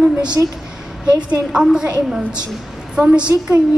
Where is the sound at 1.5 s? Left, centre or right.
Centre.